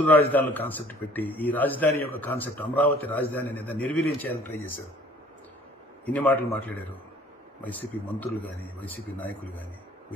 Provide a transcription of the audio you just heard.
రాజధానుల కాన్సెప్ట్ పెట్టి ఈ రాజధాని యొక్క కాన్సెప్ట్ అమరావతి రాజధాని అనేది నిర్వీర్యం చేయాలని ట్రై చేశారు. ఇన్ని మాటలు మాట్లాడారు వైసీపీ మంత్రులు కానీ వైసీపీ నాయకులు కానీ.